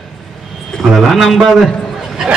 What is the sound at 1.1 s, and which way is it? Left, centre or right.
Speech, centre.